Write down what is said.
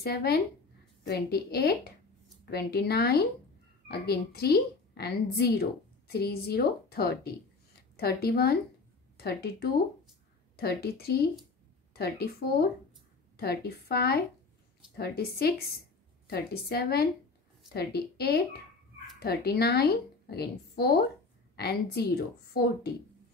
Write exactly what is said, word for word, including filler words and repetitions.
Seven, twenty eight, twenty nine, again three and zero, three zero thirty, thirty one, thirty two, thirty three, thirty four, thirty five, thirty six, thirty seven, thirty eight, thirty nine, again four and zero, forty.